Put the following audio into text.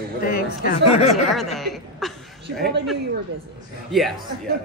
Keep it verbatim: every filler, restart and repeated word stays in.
Thanks, How dare they? She probably knew you were busy. Yes, yeah.